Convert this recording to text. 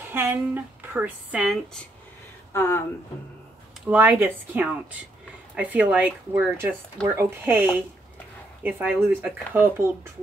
10% lye discount. I feel like we're okay if I lose a couple.